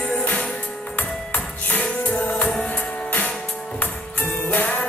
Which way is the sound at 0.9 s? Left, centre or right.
Left.